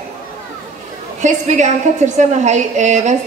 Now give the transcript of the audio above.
Xisbiga aan ka tirsanahay ee.